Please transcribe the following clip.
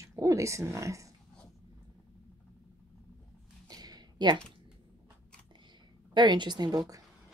Oh, this is nice. Yeah, very interesting book.